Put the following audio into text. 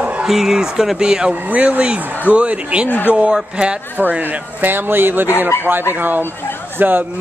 He's going to be a really good indoor pet for a family living in a private home. The